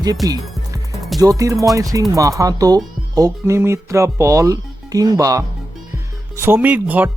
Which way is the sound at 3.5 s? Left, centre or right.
Right.